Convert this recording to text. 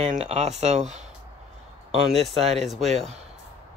And also on this side as well.